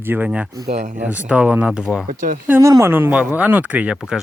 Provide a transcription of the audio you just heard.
Ділення Да, надо. Стало на два. Хоча Нормально, а ну відкрий, я покажу.